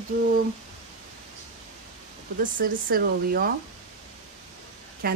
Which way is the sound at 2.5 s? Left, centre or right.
Right.